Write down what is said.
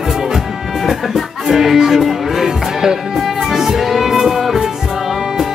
Takes a worried man, sing a worried song.